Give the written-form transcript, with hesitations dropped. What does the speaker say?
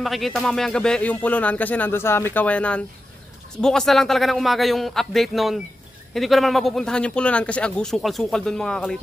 Makikita mamayang gabi yung pulunan kasi nandun sa Mikawayanan. Bukas na lang talaga ng umaga yung update nun. Hindi ko naman mapupuntahan yung pulunan kasi ang sukal-sukal doon mga kalito.